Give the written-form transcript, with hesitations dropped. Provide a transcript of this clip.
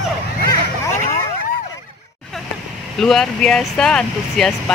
Luar biasa antusias.